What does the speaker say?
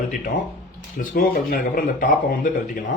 கழட்டிட்டோம். இந்த ஸ்க்ரூவை கழட்டினதுக்கப்புறம் இந்த டாப்பை வந்து கழட்டிக்கலாம்.